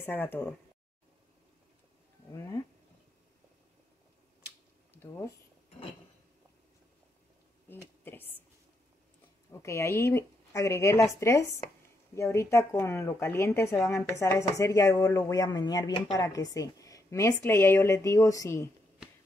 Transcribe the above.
Haga todo. Una, dos y tres. Ok, ahí agregué las tres. Y ahorita con lo caliente se van a empezar a deshacer. Ya yo lo voy a menear bien para que se mezcle. Ya yo les digo si